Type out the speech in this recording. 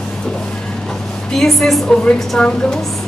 Pieces of rectangles.